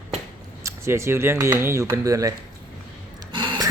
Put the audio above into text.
เสียชิวเลี้ยงดีอย่างนี้อยู่เป็นเดือนเลย